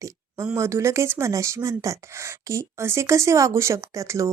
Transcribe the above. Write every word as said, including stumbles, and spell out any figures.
मग मधू लगेच मनाशी म्हणतात की असे कसे वागू शकतात लोक?